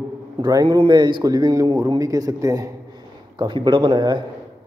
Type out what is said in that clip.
Drawing room है, इसको living room भी कह सकते हैं, काफ़ी बड़ा बनाया है।